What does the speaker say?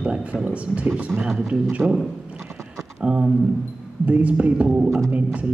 Blackfellas and teach them how to do the job. These people are meant to